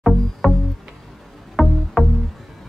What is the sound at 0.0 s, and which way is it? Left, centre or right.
Music, centre.